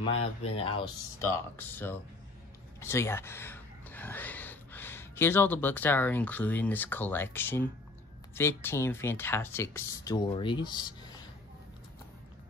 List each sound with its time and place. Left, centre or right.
0.0 s speech: centre